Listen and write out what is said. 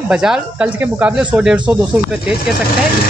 बाजार कल के मुकाबले 100, 150, 200 रुपये तेज कह सकते हैं।